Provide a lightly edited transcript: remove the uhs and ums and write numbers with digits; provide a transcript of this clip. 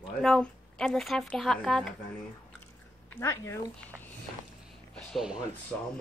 What? No, I just have the hot dog. I didn't have any. Not you. I still want some.